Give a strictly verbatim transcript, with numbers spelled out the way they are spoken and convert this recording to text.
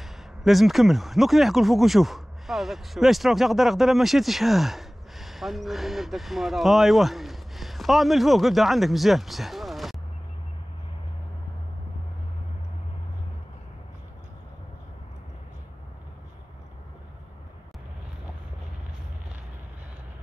لازم تكملوا. دوك نلحقوا الفوق ونشوف. هذاك الشوف. لاش تروح تقدر أقدر ما شفتش. ايوا آه من الفوق ابدا عندك مزيان مزيان.